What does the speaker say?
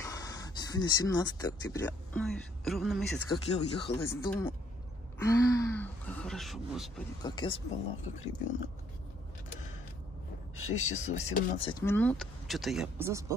Сегодня 17 октября. Ой, ровно месяц, как я уехала из дома. Как хорошо, Господи, как я спала, как ребенок. 6 часов 17 минут. Что-то я заспала.